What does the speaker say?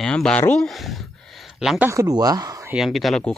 Ya, baru langkah kedua yang kita lakukan.